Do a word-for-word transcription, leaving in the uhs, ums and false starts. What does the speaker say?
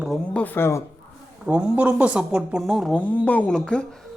ரொம்ப ஃபேவர், ரொம்ப ரொம்ப சப்போர்ட் பண்ணும், ரொம்ப உங்களுக்கு.